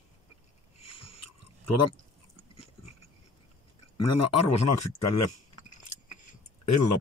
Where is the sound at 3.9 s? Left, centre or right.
Left.